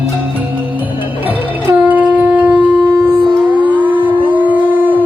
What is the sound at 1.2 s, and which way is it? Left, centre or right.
Shofar, right.